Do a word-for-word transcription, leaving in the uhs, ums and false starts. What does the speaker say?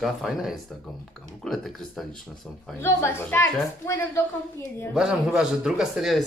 Fajna jest ta gąbka. W ogóle te krystaliczne są fajne. Zobacz, tak, z płynem do kąpieli. Uważam chyba, że druga seria jest